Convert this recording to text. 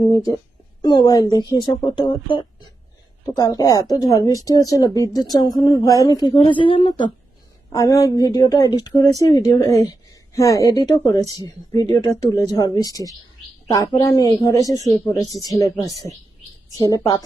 নিজে মোবাইল দেখি এসব করতে করতে। তো কালকে এত ঝড় বৃষ্টি হয়েছিল, বিদ্যুৎ চমকানোর ভয় আমি কী করেছি জানো তো? আমি ওই ভিডিওটা এডিট করেছি, ভিডিও হ্যাঁ এডিটও করেছি ভিডিওটা তুলে ঝড় বৃষ্টির। তারপরে আমি এই ঘরে এসে শুয়ে পড়েছি ছেলের পাশে। ছেলে পাতলা।